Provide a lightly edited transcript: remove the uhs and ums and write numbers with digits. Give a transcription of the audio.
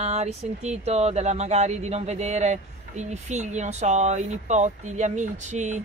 Ha risentito della, magari di non vedere i figli, non so, i nipoti, gli amici?